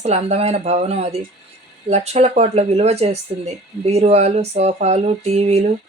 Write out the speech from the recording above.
అందమైన భవనం అది. లక్షల కోట్ల విలువ చేస్తుంది. బీరువాలు, సోఫాలు, టీవీలు.